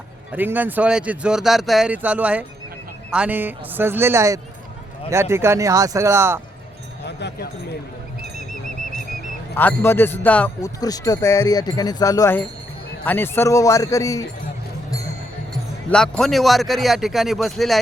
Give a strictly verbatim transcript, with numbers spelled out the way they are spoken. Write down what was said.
रिंगण सोहळ्याची जोरदार तयारी चालू आहे आणि सजलेले आहेत या ठिकाणी. हा सगळा आतमध्ये सुद्धा उत्कृष्ट तयारी या ठिकाणी चालू आहे आणि सर्व वारकरी, लाखोनी वारकरी या ठिकाणी बसलेले आहेत.